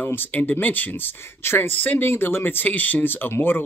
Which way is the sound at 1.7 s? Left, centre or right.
Left.